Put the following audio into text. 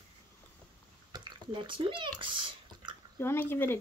Let's mix. You want to give it a